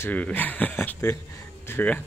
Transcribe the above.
Dua, dua.